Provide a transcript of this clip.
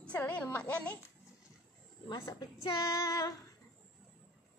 Pecel ni lemaknya nih. Masak pecel.